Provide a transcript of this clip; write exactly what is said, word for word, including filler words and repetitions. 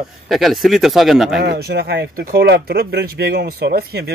Hali selitra solgandan qangi. Ha, shunaqangi turib kovlab turib, birinchi begona solasiz, keyin.